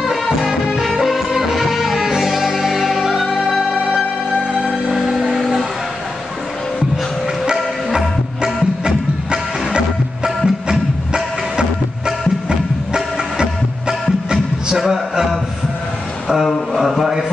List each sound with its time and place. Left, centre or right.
0.0 s music: centre
4.6 s music: centre
4.9 s a sound: centre
5.3 s music: centre
7.9 s music: centre
16.3 s a sound: centre